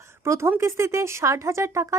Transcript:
প্রথম কিস্তিতে 60,000 টাকা।